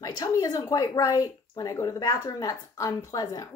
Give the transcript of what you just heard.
My tummy isn't quite right. When I go to the bathroom, that's unpleasant.